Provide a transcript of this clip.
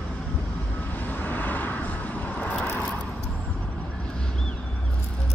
(no speech)